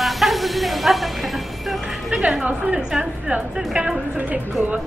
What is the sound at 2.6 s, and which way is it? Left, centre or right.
A woman's voice, centre.